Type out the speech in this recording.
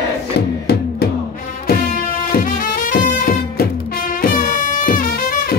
(no speech)